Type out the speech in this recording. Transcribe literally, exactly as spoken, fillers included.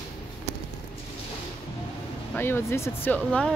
А и вот здесь вот все.